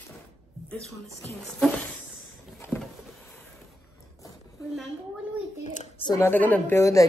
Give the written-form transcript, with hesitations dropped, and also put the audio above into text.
This one is king size. Remember when we did it? So now they're gonna build a